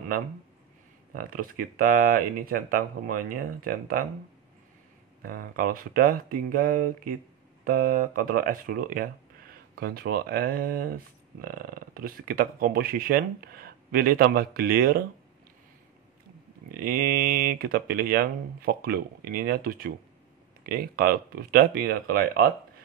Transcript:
6. Nah, terus kita ini centang semuanya, centang. Nah, kalau sudah tinggal kita Ctrl S dulu ya. Ctrl S. Nah, terus kita ke composition, pilih tambah glare. Ini kita pilih yang fog glow. Ininya 7. Oke, kalau sudah pindah ke layout.